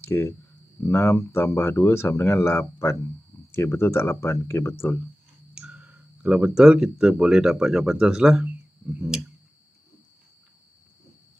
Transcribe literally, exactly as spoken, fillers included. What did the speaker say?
Okey, enam tambah dua sama dengan lapan. Okey, betul tak lapan? Okey, betul. Kalau betul, kita boleh dapat jawapan teruslah. Mhm.